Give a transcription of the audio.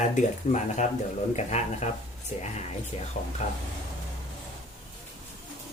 เดือดขึ้นมานะครับ เดี๋ยวล้นกระทะนะครับ เสียหายเสียของครับ